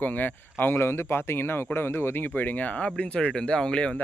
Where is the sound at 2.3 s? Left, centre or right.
Left; by 3.9 s centre.